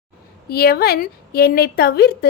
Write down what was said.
எவன் என்னை தவிர்த்து